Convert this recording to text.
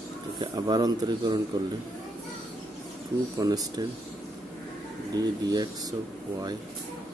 এটাকে আবার অন্তরীকরণ করলে two constant d dx of y।